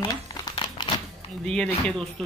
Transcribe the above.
ये देखिए दोस्तों।